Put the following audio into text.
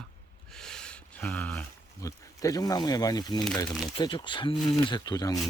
자, 뭐 때죽나무에 많이 붙는다 해서 뭐 때죽 삼색 도장.